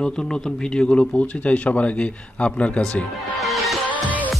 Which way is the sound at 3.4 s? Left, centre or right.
Centre.